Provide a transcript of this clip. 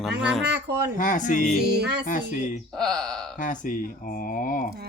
นางรำห้าคน 54 54 54อ๋อ